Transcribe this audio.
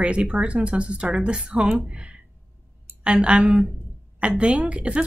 Crazy person since the start of this song. And I think, is this